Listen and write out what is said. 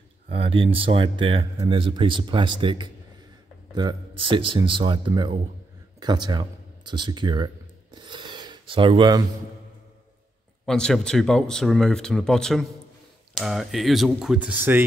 The inside there, and there's a piece of plastic that sits inside the metal cutout to secure it. So once the other two bolts are removed from the bottom, it is awkward to see.